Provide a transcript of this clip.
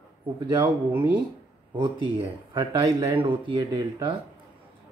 उपजाऊ भूमि होती है, फर्टाइल लैंड होती है डेल्टा।